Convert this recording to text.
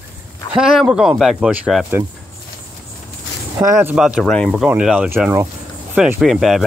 And we're going back bushcrafting. It's about to rain. We're going to Dollar General. Finish being bad.